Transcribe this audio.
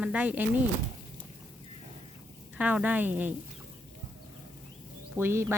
มันได้ไอ้นี่ ข้าวได้ไอ้ ปุ๋ยใบ